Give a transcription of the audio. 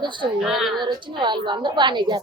ఇష్టం, ఎవరు వచ్చినా వాళ్ళు అందరూ బాగానే చేస్తారు.